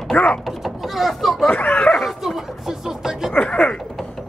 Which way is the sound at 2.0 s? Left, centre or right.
Centre.